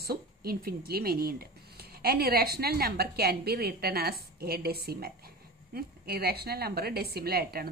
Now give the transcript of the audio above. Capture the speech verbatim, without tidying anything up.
Infinitely many ഉണ്ട്. An irrational number can be written as a decimal. Irrational number decimal ആയിട്ടാണ്.